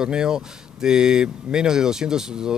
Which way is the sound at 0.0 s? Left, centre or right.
Centre.